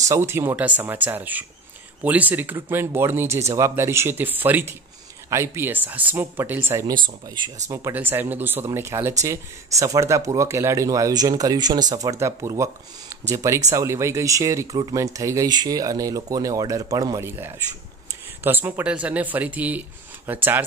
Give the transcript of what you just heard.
સૌથી મોટા સમાચાર છે. પોલીસ રિક્રુટમેન્ટ બોર્ડની જે જવાબદારી છે તે ફરીથી આઈપીએસ હસમુખ પટેલ સાહેબને સોંપાઈ છે. હસમુખ પટેલ સાહેબને દોસ્તો, તમને ખ્યાલ જ છે, સફળતાપૂર્વક એલઆરડીનું આયોજન કર્યું છે અને સફળતાપૂર્વક જે પરીક્ષાઓ લેવાઈ ગઈ છે, રિક્રુટમેન્ટ થઈ ગઈ છે અને લોકોને ઓર્ડર પણ મળી ગયા છે. તો હસમુખ પટેલ સરને ફરીથી ચાર્જ